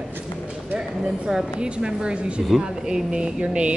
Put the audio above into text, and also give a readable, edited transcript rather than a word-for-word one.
There. And then for our page members, you should have a name, your name.